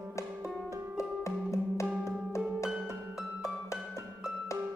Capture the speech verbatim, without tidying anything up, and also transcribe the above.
(no speech)